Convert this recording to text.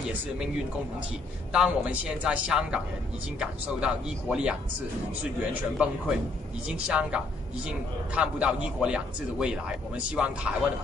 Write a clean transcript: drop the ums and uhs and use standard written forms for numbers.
也是命运共同体。当我们现在香港人已经感受到一国两制是完全崩溃，已经香港已经看不到一国两制的未来。我们希望台湾的。